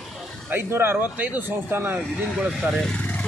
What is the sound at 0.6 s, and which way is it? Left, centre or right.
Speech, right.